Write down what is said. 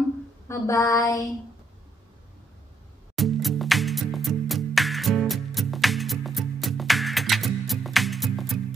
Bye-bye.